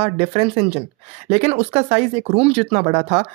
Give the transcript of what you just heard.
Difference engine, लेकिन उसका size एक रूम जितना बड़ा था।